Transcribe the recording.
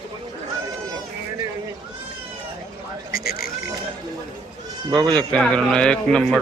बघू शकता मित्रांनो, एक नंबर.